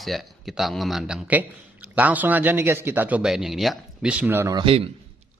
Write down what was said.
Ya, kita ngemandang. Oke. Langsung aja nih guys, kita cobain yang ini ya. Bismillahirrahmanirrahim.